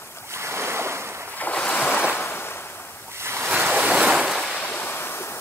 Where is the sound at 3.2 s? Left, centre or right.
Right.